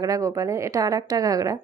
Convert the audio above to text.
গোপালের। এটা আর একটা ঘাগরা।